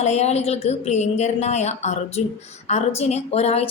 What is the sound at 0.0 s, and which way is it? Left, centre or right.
A woman's voice, left.